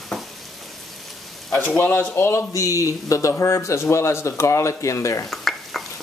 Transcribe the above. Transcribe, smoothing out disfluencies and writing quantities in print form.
As well as all of the herbs, as well as the garlic in there.